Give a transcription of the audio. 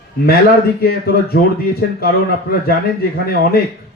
মেলার দিকে এতটা জোর দিয়েছেন, কারণ আপনারা জানেন যে এখানে অনেক।